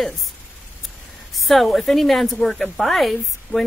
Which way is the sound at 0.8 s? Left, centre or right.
Centre.